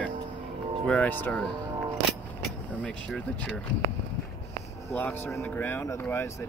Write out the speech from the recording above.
Is where I started. Gotta make sure that your blocks are in the ground, otherwise they